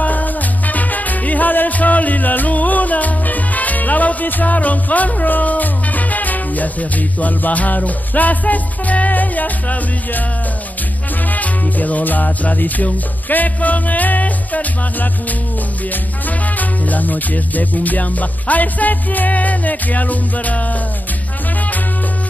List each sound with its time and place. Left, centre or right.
0.0 s music: left
11.3 s music: left